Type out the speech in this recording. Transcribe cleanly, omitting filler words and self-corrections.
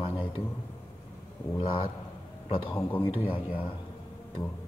Namanya itu ulat Hongkong itu ya tuh.